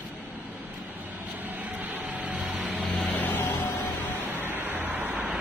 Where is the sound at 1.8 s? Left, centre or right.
Right.